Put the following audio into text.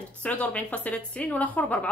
49.90 والآخر ب.